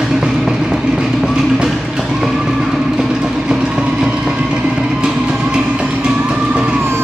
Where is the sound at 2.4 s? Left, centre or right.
Centre.